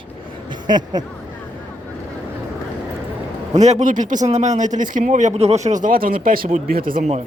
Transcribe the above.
Вони як будуть підписані на мене на італійській мові, я буду гроші роздавати, вони перші будуть бігати за мною.